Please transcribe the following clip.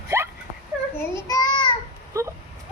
Ganito.